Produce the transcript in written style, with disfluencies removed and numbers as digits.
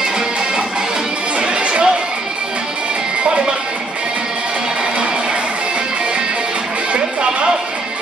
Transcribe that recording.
全球，花莲吗？全场啊！